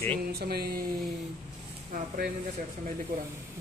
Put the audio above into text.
Yung sa may preno niya, sir, sa may likuran.